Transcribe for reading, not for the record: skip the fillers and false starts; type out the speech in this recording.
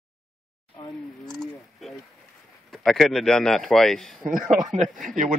Unreal. Like, I couldn't have done that twice. No, you wouldn't.